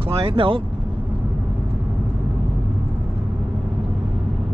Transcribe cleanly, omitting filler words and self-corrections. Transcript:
Client note.